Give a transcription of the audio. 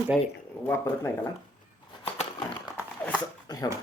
काही वापरत नाही त्याला. असं, हे बघा.